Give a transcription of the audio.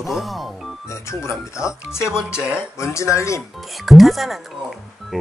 네, 충분합니다. 세 번째, 먼지 날림. 깨끗하잖아, 너.